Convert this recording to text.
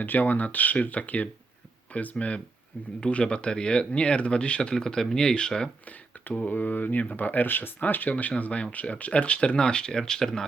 Działa na trzy takie, powiedzmy, duże baterie. Nie R20, tylko te mniejsze, nie wiem, chyba R16 one się nazywają, czy R14, R14.